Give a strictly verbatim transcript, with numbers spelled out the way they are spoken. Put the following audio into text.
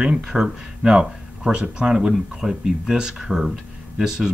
Curve. Now, of course, a planet wouldn't quite be this curved. This is